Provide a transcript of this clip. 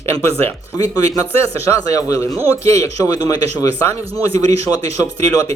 НПЗ. У відповідь на це США заявили: ну окей, якщо ви думаєте, що ви самі в змозі вирішувати, що обстрілювати,